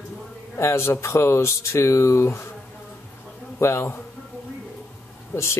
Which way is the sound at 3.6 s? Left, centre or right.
Left.